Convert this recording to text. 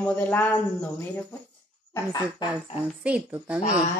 Modelando, mire pues. Y su calzoncito también.